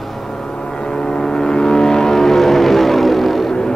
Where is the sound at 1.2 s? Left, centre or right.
Centre.